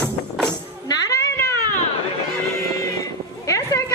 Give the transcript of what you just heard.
Narayana.